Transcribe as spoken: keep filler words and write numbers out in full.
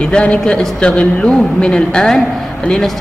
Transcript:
لذلك استغلوه من الآن. لنستفيد.